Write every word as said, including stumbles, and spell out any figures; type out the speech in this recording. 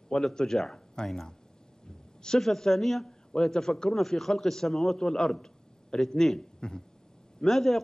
والاضطجاع. أي نعم. الصفة الثانية ويتفكرون في خلق السماوات والأرض، الاثنين. ماذا؟